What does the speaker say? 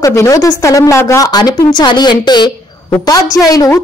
ఒక వినోద స్థలంలాగా అనిపించాలి అంటే ఉపాధ్యాయులు.